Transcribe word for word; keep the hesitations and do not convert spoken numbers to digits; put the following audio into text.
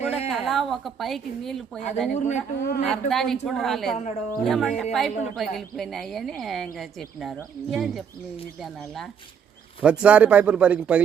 కూడా తలా ఒక పైకి నీళ్లు పోయేదానికి కూడా అర్ధానికి కూడా రాలేదు. ఏమంటే పైపులు పగిలిపోయినాయి అని ఇంకా చెప్పినారు. ఏం చెప్పు మీ విధానాల? ప్రతిసారి పైపులు పగిలి పగిలి.